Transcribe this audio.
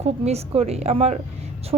খুব মিস করি। আমার।